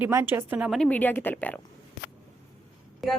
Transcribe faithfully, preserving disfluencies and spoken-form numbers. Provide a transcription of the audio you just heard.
Demand చేస్తున్నామని మీడియాకి తెలిపారు.